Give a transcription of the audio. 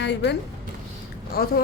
আসবেন অথবা।